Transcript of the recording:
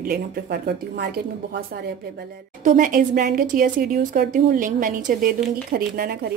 लेना प्रेफर करती हूँ। मार्केट में बहुत सारे अवेलेबल है, तो मैं इस ब्रांड के chia seed use करती हूँ। लिंक मैं नीचे दे दूँगी, खरीदना ना खरीदना।